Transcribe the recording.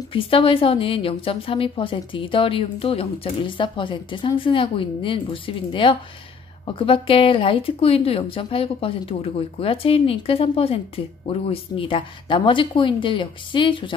빗썸에서는 0.32%, 이더리움도 0.14% 상승하고 있는 모습인데요. 그 밖에 라이트코인도 0.89% 오르고 있고요. 체인링크 3% 오르고 있습니다. 나머지 코인들 역시 조정.